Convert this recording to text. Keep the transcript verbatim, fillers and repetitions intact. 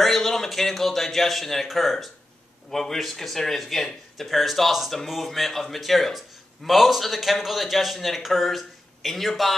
Very little mechanical digestion that occurs. What we're considering is, again, the peristalsis, the movement of materials. Most of the chemical digestion that occurs in your body.